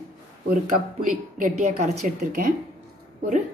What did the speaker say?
ஒரு கப் புளி கெட்டியாக கரைச்சி எடுத்திருக்கேன். ஒரு